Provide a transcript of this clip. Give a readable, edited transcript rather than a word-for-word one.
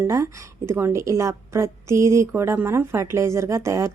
ఇదిగోండి ఇలా ప్రతిదీ కూడా మనం ఫర్టిలైజర్గా తయారు.